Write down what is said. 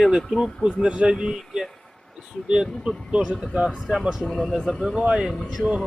Трубку з нержавійки сюди. Ну, тут теж така схема, що воно не забиває нічого.